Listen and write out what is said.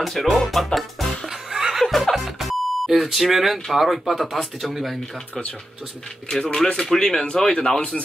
채로 빠따. 여기서 지면은 바로 이 빠따 5대 정립 아닙니까? 그렇죠. 좋습니다. 계속 룰렛을 굴리면서 이제 나온 순서.